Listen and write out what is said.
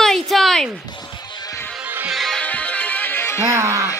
My time.